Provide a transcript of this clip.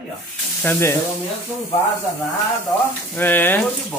Cadê? Pelo menos não vaza nada, ó. É.